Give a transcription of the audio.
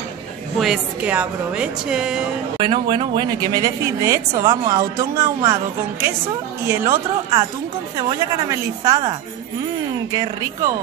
Pues que aproveche. Bueno, bueno, bueno, ¿y qué me decís de esto? Vamos, atún ahumado con queso y el otro atún con cebolla caramelizada. ¡Qué rico!